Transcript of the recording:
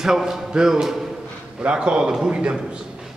Help build what I call the booty dimples.